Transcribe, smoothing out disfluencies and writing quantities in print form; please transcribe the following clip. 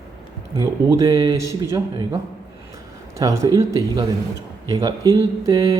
여기 5대 10이죠, 여기가. 자, 그래서 1대 2가 되는 거죠. 얘가 1대